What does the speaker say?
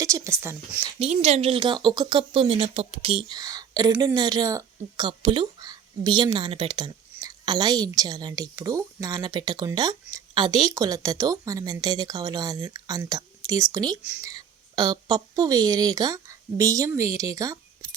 చెప్పేస్తాను. నేను జనరల్గా ఒక కప్పు మినపప్పుకి 2.5 కప్పులు బియ్యం నానబెడతాను. అలా ఏం చేయాలంటే ఇప్పుడు నానబెట్టకుండా అదే కొలతతో మనం ఎంతైతే కావాలో అంత తీసుకుని పప్పు వేరేగా బియ్యం వేరేగా.